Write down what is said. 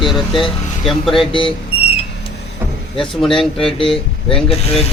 ಇರುತ್ತೆ. ಕೆಂಪರೆಡ್ಡಿ, ಎಸ್ ಮುನಿವೆಂಕಟರೆಡ್ಡಿ, ವೆಂಕಟರೆಡ್ಡಿ.